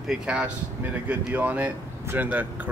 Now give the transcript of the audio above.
Paid cash, made a good deal on it during the